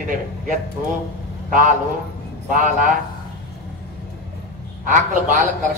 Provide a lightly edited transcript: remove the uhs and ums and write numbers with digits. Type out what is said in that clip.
ಇದ್ದೇವೆ. ಎತ್ತು, ಕಾಲು, ಬಾಲ, ಆಕಳ ಬಾಲ.